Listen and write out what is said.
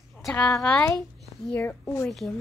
Tsaka kay Year Organ.